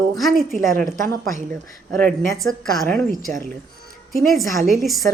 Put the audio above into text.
दोघांनी तिला रडताना पाहिलं. रडण्याचं कारण विचारलं. तिने झालेली सर्व.